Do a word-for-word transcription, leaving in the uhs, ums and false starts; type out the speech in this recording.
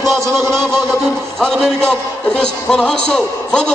Plaats en nog een aanval gaat doen aan de binnenkant. Het is Van Harsel van de